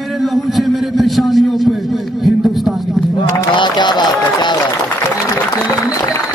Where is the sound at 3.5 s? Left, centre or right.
Left.